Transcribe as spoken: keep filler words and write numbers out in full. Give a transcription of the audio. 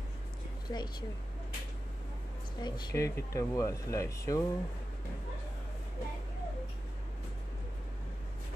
Slideshow. Slideshow. Okey, kita buat slideshow.